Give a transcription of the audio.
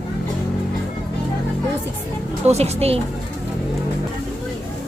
260. 260.